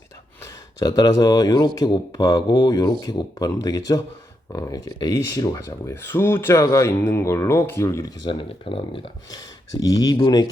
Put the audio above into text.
자, 따라서 요렇게 곱하고 요렇게 곱하면 되겠죠? 이렇게 AC로 가자고요. 숫자가 있는 걸로 기울기를 계산하는 게 편합니다. 그래서 2분의